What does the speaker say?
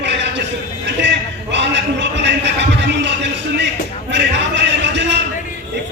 అంటే వాళ్ళకు లోపల ఎంత కపటం ఉందో తెలుస్తుంది. మరి రాబోయే రోజుల్లో.